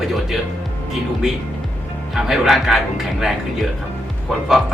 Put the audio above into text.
ประโยชน์เยอะกินอูมิ ทำให้ร่างกายผมแข็งแรงขึ้นเยอะครับ คนฟอก